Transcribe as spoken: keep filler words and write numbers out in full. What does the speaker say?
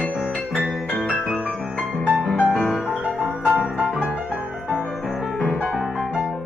(no speech)